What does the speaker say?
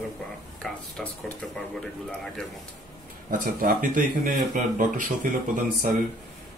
কাজ টাজ করতে পারবো রেগুলার আগের মতো। আচ্ছা, তো আপনি তো এখানে আপনার ডক্টর শফিউল্লাহ প্রধান স্যারের